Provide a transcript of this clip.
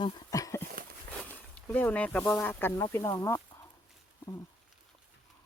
เร็วแน่ก็บ่ว่ากันเนาะพี่น้องเนาะ